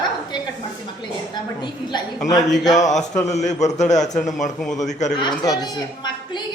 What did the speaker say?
ಒಂದು cake cut ಮಾಡ್ತೀವಿ ಮಕ್ಕಳಿಗೆ ಅಂತ. ಬಟ್ ಈಗ ಇಲ್ಲ, ಈಗ ಅಲ್ಲ, ಈಗ ಹಾಸ್ಟೆಲಲ್ಲಿ ಬರ್ತ್ಡೇ ಆಚರಣೆ ಮಾಡ್ಕೊಬೋದು ಅಧಿಕಾರಿಗಳು ಅಂತ ಆದೇಶ. ಮಕ್ಕಳಿಗೆ.